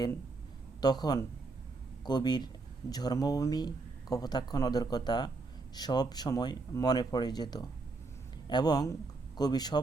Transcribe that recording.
তখন কবির জন্মভূমি কপোতাক্ষ নদের কথা সব সময় মনে পড়ে যেত এবং কবি সব।